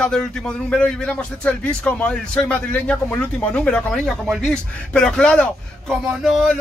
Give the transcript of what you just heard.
El último número y hubiéramos hecho el bis como el Soy Madrileña, como el último número, como niño, como el bis. Pero claro, como no.